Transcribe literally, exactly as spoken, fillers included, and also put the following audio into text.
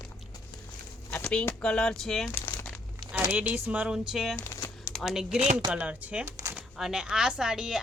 આ pink colour છે, આ રેડિશ મરૂન છે અને ગ્રીન કલર છે. અને આ સાડી.